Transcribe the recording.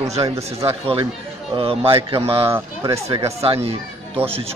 Želim da se zahvalim majkama, pre svega Sanji Tošić.